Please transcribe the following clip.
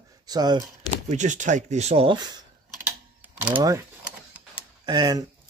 So we just take this off, all right, and